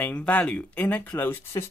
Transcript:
Same value in a closed system.